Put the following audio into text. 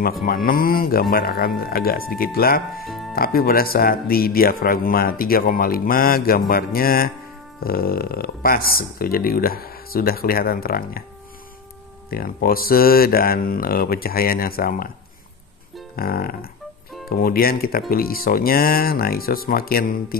5,6 gambar akan agak sedikit gelap, tapi pada saat di diafragma 3,5 gambarnya pas gitu. Jadi sudah kelihatan terangnya dengan pose dan pencahayaan yang sama. Nah, kemudian kita pilih ISO-nya. Nah, ISO semakin